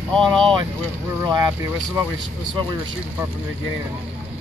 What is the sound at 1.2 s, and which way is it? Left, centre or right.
Speech, centre.